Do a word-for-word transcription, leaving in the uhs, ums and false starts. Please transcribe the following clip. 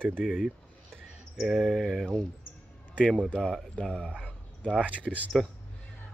T D aí. É um tema da, da, da arte cristã.